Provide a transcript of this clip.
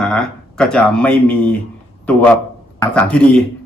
ก็จะไม่มีตัวสารที่ดี